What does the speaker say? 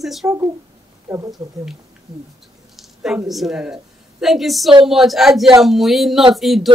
It's a struggle that both of them together. Thank you so much. Thank you so much, Ajia Muinat.